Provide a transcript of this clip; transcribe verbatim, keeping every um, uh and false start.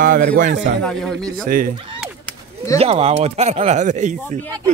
Vergüenza. Sí. Ya va a botar a la Daisy.